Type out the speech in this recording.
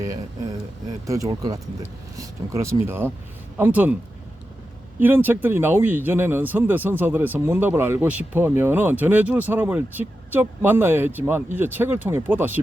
더 좋을 것 같은데 좀 그렇습니다. 아무튼 이런 책들이 나오기 이전에는 선대 선사들의 선문답을 알고 싶으면은 전해줄 사람을 직접 만나야 했지만 이제 책을 통해 보다